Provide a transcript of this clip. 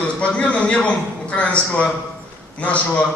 Под мирным небом украинского нашего.